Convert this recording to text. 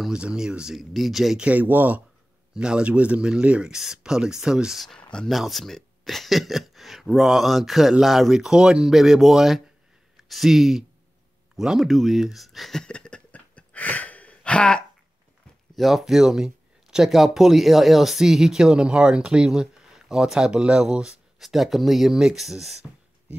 Wisdom Music. DJ K Wall, Knowledge, Wisdom, and Lyrics. Public service announcement. Raw, uncut, live recording, baby boy. See, what I'm going to do is hot. Y'all feel me? Check out Pulley LLC. He killing them hard in Cleveland. All type of levels. Stack a million mixes.